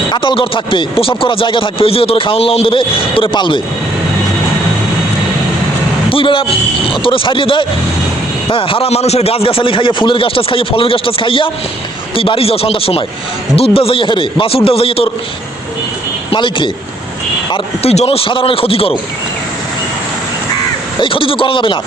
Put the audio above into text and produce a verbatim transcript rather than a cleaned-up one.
আতালঘর থাকবে, প্রসাব করার জায়গা থাকবে, ওই জায়গায় তোরে খাওয়ান লাউন দেবে, তোরে পালবে। তুই বেড়া তোরে সারিয়ে দেয়, হ্যাঁ, হারা মানুষের গাছ গাছালি খাইয়া, ফুলের গাছ টাছ খাইয়া, ফলের গাছ টাছ খাইয়া তুই বাড়ি যাও সন্ধ্যার সময়, দুধ দা যাইয়া হেরে বাছুর দা যাইয়া তোর মালিকরে, আর তুই জনসাধারণের ক্ষতি করো। এই ক্ষতি তো করা যাবে না।